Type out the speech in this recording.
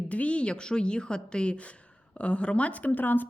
Дві, якщо їхати громадським транспортом.